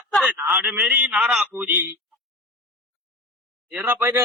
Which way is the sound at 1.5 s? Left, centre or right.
Right.